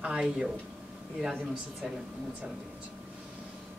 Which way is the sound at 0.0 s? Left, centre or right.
Centre.